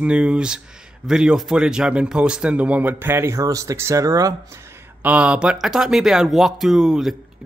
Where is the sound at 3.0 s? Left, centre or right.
Right.